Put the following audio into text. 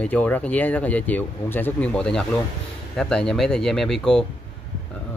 Metro rất là dễ, rất là dễ chịu, cũng sản xuất nguyên bộ tại Nhật luôn, lắp tại nhà máy tại Yamabiko.